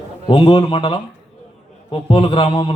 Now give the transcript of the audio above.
ఒంగోలు మండలం కొప్పోలు గ్రామంలో.